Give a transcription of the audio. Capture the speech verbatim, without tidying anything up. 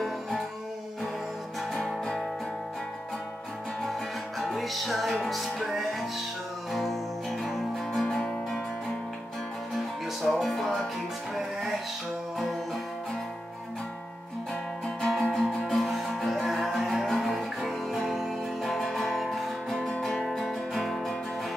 I wish I was special. You're so fucking special. But I am a creep.